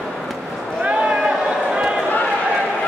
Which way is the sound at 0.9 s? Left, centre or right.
Right.